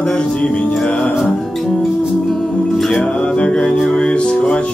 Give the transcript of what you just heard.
Подожди меня, я догоню и схвачу.